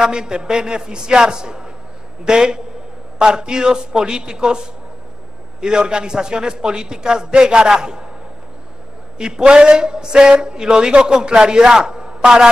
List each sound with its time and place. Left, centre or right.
0.0 s speech: centre
9.2 s speech: right